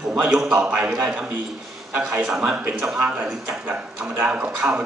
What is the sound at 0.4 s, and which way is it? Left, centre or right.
A man's voice, centre.